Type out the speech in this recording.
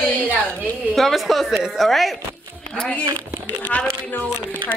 Whoever's closest, all right? How do we know what